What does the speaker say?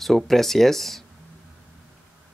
So press yes.